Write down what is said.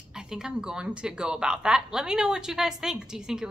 I think I'm going to go about that. Let me know what you guys think. Do you think it